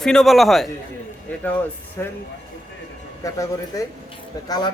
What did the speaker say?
ফিনো বলা হয়। জি জি, এটাও সেম ক্যাটাগরিতে কালার।